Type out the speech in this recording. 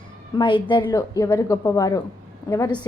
మా ఇద్దరిలో ఎవరు గొప్పవారో, ఎవరు